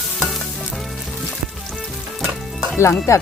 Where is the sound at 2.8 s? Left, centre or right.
Left.